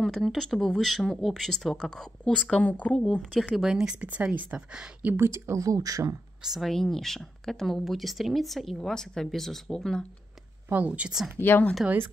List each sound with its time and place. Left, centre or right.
0.0 s speech: centre
3.5 s speech: centre
5.1 s speech: right
6.4 s speech: centre
6.7 s speech: centre
10.7 s speech: right
11.3 s speech: left